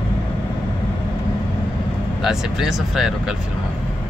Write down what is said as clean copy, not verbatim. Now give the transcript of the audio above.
Dar se prinsă fraierul că-l filmăm.